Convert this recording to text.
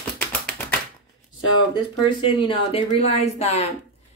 So this person, you know, they realize that